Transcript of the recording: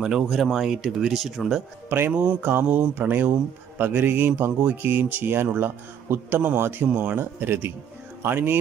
മനോഹരമായിട്ട് വിവരിച്ചിട്ടുണ്ട്. പ്രേമവും കാമവും പ്രണയവും പകരുകയും പങ്കുവയ്ക്കുകയും ചെയ്യാനുള്ള ഉത്തമ മാധ്യമമാണ് രതി. ആണിനെയും